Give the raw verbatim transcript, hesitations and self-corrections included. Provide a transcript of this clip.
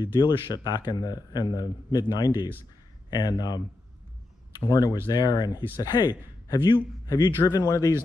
Dealership back in the in the mid nineties, and um, Werner was there, and he said, "Hey, have you have you driven one of these